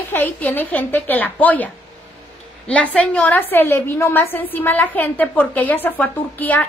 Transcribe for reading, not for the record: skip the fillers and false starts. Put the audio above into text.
Hate, tiene gente que la apoya. La señora se le vino más encima a la gente porque ella se fue a Turquía.